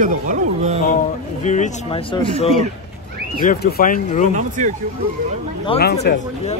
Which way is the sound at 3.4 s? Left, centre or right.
Left.